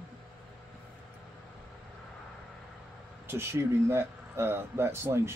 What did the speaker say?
To shooting that slingshot.